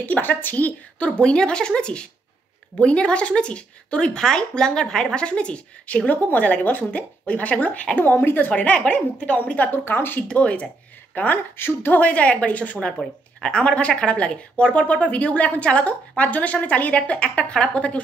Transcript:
কি ভাষা, ছি! তোর বইনের ভাষা শুনেছিস? বইনের ভাষা শুনেছিস? তোর ওই ভাই কুলাঙ্গার ভাইয়ের ভাষা শুনেছিস? সেগুলো খুব মজা লাগে বল শুনতে। ওই ভাষাগুলো একদম অমৃত ঝরে না একবারে মুখ থেকে অমৃত, আর তোর কান সিদ্ধ হয়ে যায়, কান শুদ্ধ হয়ে যায় একবার এইসব শোনার পরে। আর আমার ভাষা খারাপ লাগে। পরপর পরপর ভিডিওগুলো এখন চালাতো, পাঁচজনের সামনে চালিয়ে দেখতো, একটা খারাপ কথা কেউ।